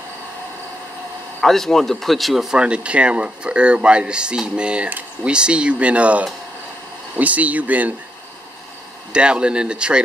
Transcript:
I just wanted to put you in front of the camera for everybody to see, man. We see you've been dabbling in the trade.